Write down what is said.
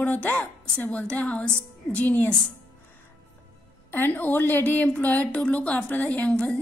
होता है उसे बोलते हैं house genius. An old lady employed to look after the young.